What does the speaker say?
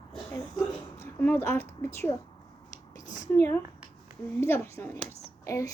Evet. Ama artık bitiyor. Bitsin ya. Bir de baştan oynarız. Evet.